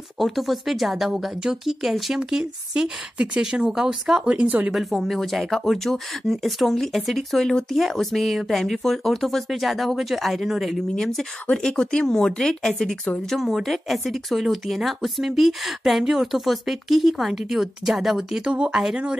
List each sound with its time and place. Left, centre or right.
0.2 s speech: centre; by 4.7 s right
5.0 s speech: centre
11.0 s speech: centre